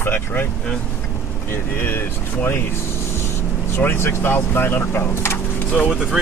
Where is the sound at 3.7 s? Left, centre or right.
Left.